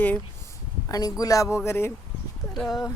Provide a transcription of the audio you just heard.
आणि गुलाब वगैरे. तर.